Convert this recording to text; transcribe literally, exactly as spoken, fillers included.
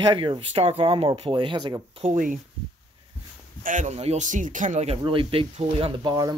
Have your stock lawnmower pulley. It has like a pulley. I don't know. You'll see kind of like a really big pulley on the bottom.